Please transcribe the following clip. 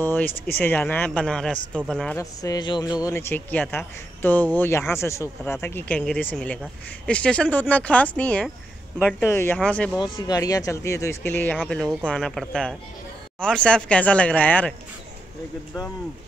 तो इसे जाना है बनारस। तो बनारस से जो हम लोगों ने चेक किया था तो वो यहाँ से शो कर रहा था कि कैंगरी से मिलेगा। स्टेशन तो उतना खास नहीं है, बट यहाँ से बहुत सी गाड़ियाँ चलती है, तो इसके लिए यहाँ पे लोगों को आना पड़ता है। और सैफ कैसा लग रहा है यार? एकदम।